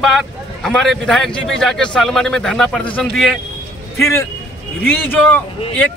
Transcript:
बाद हमारे विधायक जी भी जाके सालमारी में धरना प्रदर्शन दिए। फिर भी जो एक